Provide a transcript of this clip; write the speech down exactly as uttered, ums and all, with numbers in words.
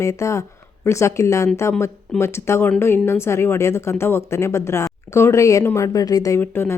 ಸಮೇತ ಉಳ್ಸಕ್ಕಿಲ್ಲ ಅಂತ ಮಚ್ಚು ತಗೊಂಡು ಇನ್ನೊಂದು ಸಾರಿ ಹೊಡೆಯೋದಕ್ಕಂತ ಹೋಗ್ತಾನೆ ಭದ್ರ. ಗೌಡ್ರೆ, ಏನು ಮಾಡಬೇಡ್ರಿ ದಯವಿಟ್ಟು.